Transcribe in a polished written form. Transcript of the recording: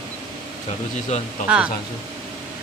角度计算，导出参数。